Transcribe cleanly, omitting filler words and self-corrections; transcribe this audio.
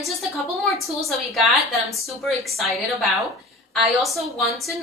Just a couple more tools that we got that I'm super excited about. I also want to